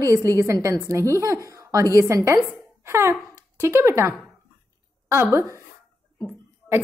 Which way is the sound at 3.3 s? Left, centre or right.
Right.